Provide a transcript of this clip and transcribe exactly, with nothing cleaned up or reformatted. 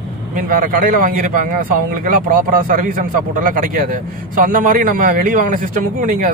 மீன் வேறு கடையில் வாங்கியிருப்பாங்க. ஸோ அவங்களுக்கெல்லாம் ப்ராப்பராக service and support எல்லாம் கிடைக்காது. ஸோ அந்த மாதிரி நம்ம வெளியே வாங்கின சிஸ்டமுக்கும் நீங்கள்.